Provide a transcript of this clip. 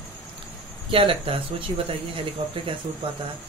क्या लगता है, सोचिए बताइए, हेलीकॉप्टर कैसे उड़ पाता है?